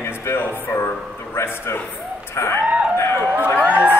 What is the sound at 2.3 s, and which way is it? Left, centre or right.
Music, left.